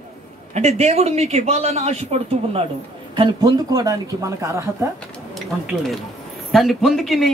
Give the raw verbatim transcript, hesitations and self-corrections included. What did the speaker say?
అంటే దేవుడు మీకు ఇవ్వాలని ఆశపడుతూ ఉన్నాడు, కానీ పొందుకోవడానికి మనకు అర్హత ఉండలేదు. దాన్ని పొందుకుని.